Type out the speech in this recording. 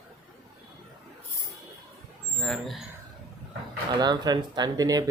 பாருங்க. அதான் ஃப்ரெண்ட்ஸ், தனித்தனியாக.